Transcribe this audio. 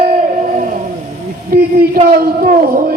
Digital তো।